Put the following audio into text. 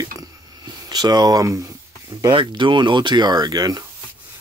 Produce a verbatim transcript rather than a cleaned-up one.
So I'm back doing O T R again.